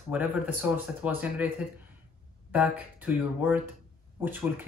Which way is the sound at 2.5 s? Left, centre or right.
Centre.